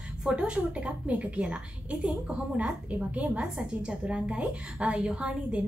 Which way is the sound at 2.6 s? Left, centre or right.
Right.